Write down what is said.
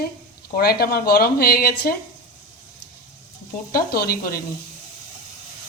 কড়াইটা আমার গরম হয়ে গেছে, পুরটা তৈরি করে নিই।